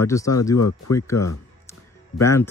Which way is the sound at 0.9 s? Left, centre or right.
Centre.